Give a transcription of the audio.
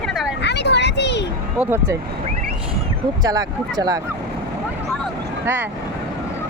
আমি ধরেছি। ও ধরছে, খুব চালাক, খুব চালাক। হ্যাঁ।